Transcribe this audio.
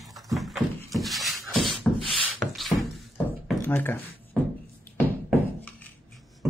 Waa.